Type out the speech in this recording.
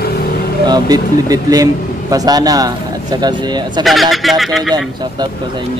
Bitlim Pasana at saka lahat-lahat kayo dyan. Shoutout ko sa inyo.